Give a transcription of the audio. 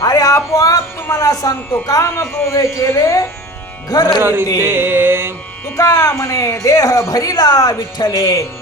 अरे आपोआप तुम्हाला सांगतो, काम क्रोधे केले घर रिते, तुका म्हणे देह भरिला विठ्ठले.